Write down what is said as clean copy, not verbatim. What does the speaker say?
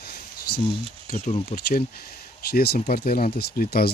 Sus în Cătunul Pârceni și ies în partea elantă spre Tazlău.